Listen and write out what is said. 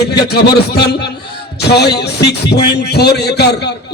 ঈদগাহ কবরস্থান, 6.4 একর।